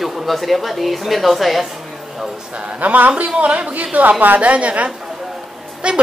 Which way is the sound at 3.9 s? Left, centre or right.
Right.